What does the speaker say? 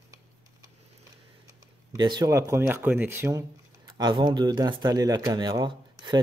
Bien sûr, la première connexion, avant d'installer la caméra, faites